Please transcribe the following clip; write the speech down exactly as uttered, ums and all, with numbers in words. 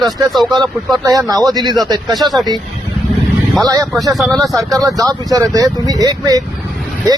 रस्त्या चौकाला, फुटपाथला ह्या नावं दिली जात आहेत, कशासाठी? मला या प्रशासनाला, सरकारला जाब विचारायचं आहे. तुम्ही एक मे एक. एक.